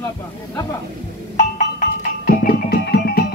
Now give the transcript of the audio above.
Lapa, lapa.